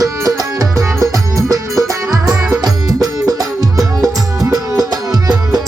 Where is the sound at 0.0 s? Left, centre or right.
Right.